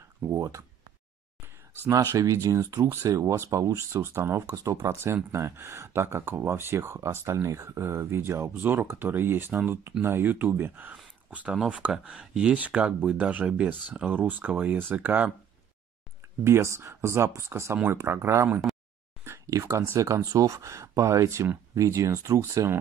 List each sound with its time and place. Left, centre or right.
0.3 s speech: right
2.0 s speech: right; by 15.3 s centre
16.4 s speech: right
19.2 s a sound: right
19.7 s speech: right